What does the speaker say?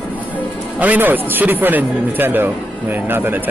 I mean, no, it's shitty for Nintendo. I mean, not that Nintendo.